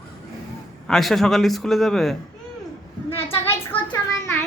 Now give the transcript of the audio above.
আয়শা সকালে স্কুলে যাবে? না, কাজ করছে আমার।